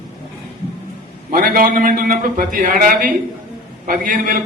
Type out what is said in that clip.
మన గవర్నమెంట్ ఉన్నప్పుడు ప్రతి ఏడాది 15,000.